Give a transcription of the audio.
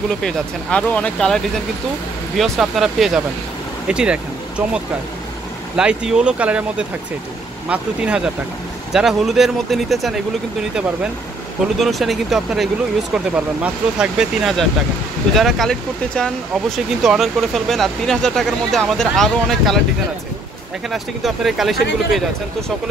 গুলো পেয়ে যাচ্ছেন। আরও অনেক কালার ডিজাইন কিন্তু ভিউয়ার্সরা আপনারা পেয়ে যাবেন। এটি দেখেন চমৎকার লাইট ইয়েলো কালারের মধ্যে থাকছে, এটি মাত্র 3000 টাকা। যারা হলুদের মধ্যে নিতে চান এগুলো কিন্তু নিতে পারবেন, হলুদ অনুষ্ঠানে কিন্তু আপনারা এগুলো ইউজ করতে পারবেন, মাত্র থাকবে 3000 টাকা। তো যারা কালেক্ট করতে চান অবশ্যই কিন্তু অর্ডার করে ফেলবেন। আর 3000 টাকার মধ্যে আমাদের আরও অনেক কালার ডিজাইন আছে, এখানে আসলে কিন্তু আপনারা এই কালেকশনগুলো পেয়ে যাচ্ছেন। তো সকলে।